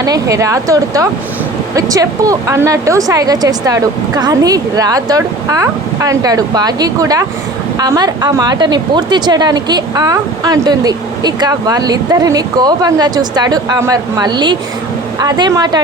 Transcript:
రాథోడ్తో చెప్పు అన్నట్టు సైగ చేస్తాడు. కానీ రాథోడ్ ఆ అంటాడు. బాగీ కూడా అమర్ ఆ మాటని పూర్తి చేయడానికి ఆ అంటుంది. ఇక వాళ్ళిద్దరిని కోపంగా చూస్తాడు అమర్. మళ్ళీ అదే మాట.